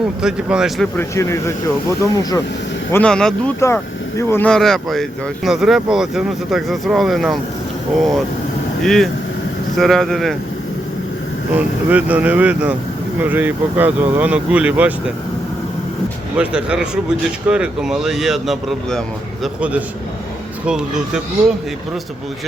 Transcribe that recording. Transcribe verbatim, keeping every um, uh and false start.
Ну, це типу знайшли причину із-за цього, бо тому що вона надута і вона репається. Ось вона зрепалася, ну це так засрали нам. От. І зсередини, ну, видно, не видно, ми вже її показували, воно гулі, бачите? Бачите, хорошо будь очкариком, але є одна проблема. Заходиш з холоду в тепло і просто виходить.